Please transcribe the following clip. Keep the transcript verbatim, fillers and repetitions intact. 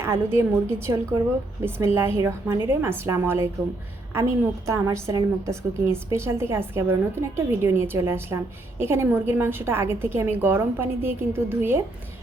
আলু দিয়ে মুরগির ঝোল করব। বিসমিল্লাহির রহমানির রহিম। আসসালামু আলাইকুম। আমি মুক্তা, আমার channel Mukta's cooking special থেকে আজকে আবার নতুন একটা ভিডিও নিয়ে চলে আসলাম। এখানে মুরগির মাংসটা আগে থেকে আমি গরম পানি দিয়ে কিন্তু ধুয়ে